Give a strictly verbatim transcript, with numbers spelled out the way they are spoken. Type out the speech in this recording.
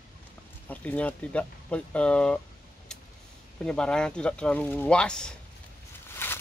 Artinya tidak eh, penyebarannya tidak terlalu luas.